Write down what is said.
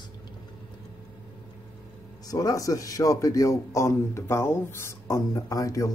So that's a short video on the valves on the Ideal.